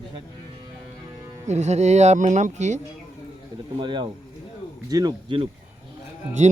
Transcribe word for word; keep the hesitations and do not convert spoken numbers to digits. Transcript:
এই সাইডে এই আমের নাম কি? এটা তোমার ইয়াও জিনুক, জিনুক। জিন।